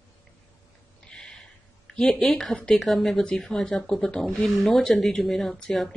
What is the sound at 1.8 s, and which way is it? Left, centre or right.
Speech, centre.